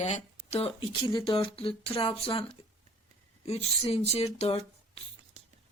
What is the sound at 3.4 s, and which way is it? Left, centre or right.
Speech, left.